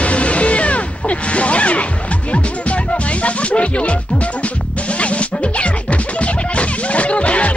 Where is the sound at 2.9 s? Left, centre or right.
Left.